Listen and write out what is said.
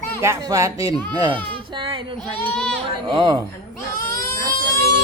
กะฟาตินเออ ไม่ใช่นุ่นฟาตินคนโน้นอันนี้ อ๋อ นัสรี